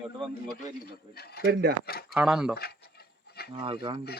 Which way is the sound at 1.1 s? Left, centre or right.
Left.